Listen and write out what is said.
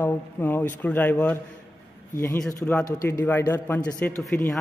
Screw driver, यहीं से शुरुआत होती है डिवाइडर पंच से। तो फिर यहाँ।